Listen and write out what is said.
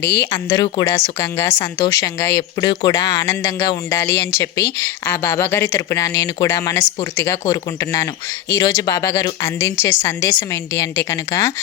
అందరూ కూడా సుఖంగా, సంతోషంగా, ఎప్పుడూ కూడా ఆనందంగా ఉండాలి అని చెప్పి ఆ బాబాగారి తరపున నేను కూడా మనస్ఫూర్తిగా కోరుకుంటున్నాను. ఈరోజు బాబాగారు అందించే సందేశం ఏంటి అంటే కనుక,